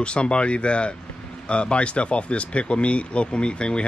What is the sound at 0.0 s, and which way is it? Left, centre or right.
A man's voice, left.